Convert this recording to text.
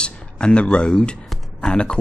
and the road and a